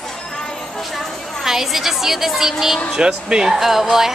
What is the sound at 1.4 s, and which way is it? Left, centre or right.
A woman's voice, centre.